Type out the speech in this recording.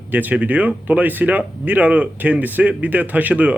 geçebiliyor. Dolayısıyla bir arı kendisi bir de taşıdığı